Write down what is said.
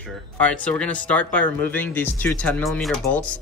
Alright, so we're gonna start by removing these two 10mm bolts.